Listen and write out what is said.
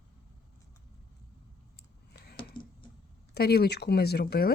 Тарілочку ми зробили.